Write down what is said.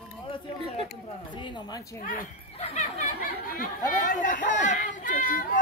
Ahora sí vamos a llegar temprano. Sí, no manchen, güey. A ver,